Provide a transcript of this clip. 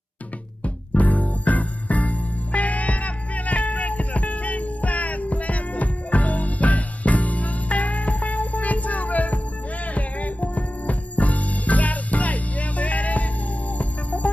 Man, I feel like drinking a king-size glass of Cocoa Bear. Me too, baby. Yeah. It's out of sight. You ever had any?